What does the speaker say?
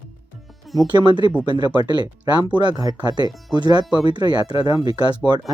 મુખ્યમંત્રી ભૂપેન્દ્ર પટેલે રામપુરા ઘાટ ખાતે ગુજરાત પવિત્ર યાત્રાધામ વિકાસ બોર્ડ.